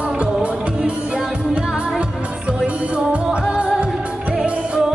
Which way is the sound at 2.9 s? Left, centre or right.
Right.